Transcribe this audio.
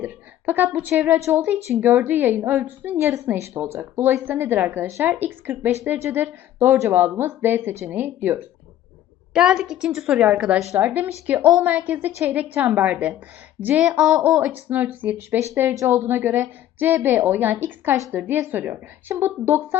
Fakat bu çevre açı olduğu için gördüğü yayın ölçüsünün yarısına eşit olacak. Dolayısıyla nedir arkadaşlar? X 45 derecedir. Doğru cevabımız D seçeneği diyoruz. Geldik ikinci soruya arkadaşlar. Demiş ki O merkezli çeyrek çemberde CAO açısının ölçüsü 75 derece olduğuna göre CBO yani X kaçtır diye soruyor. Şimdi bu 90